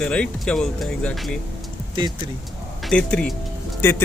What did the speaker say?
Right, क्या बोलते हैं एग्जैक्टली? तेतरी। तेतरी। तेतरी।